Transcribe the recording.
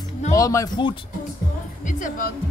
No. All my food. It's about.